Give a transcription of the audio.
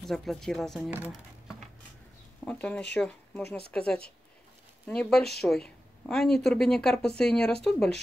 Заплатила за него. Вот он еще, можно сказать, небольшой. Они, турбиникарпусы, и не растут большие.